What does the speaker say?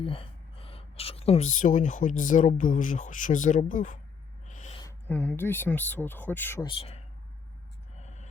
Що там сьогодні хоч заробив вже, хоч щось заробив? 2700, хоч щось.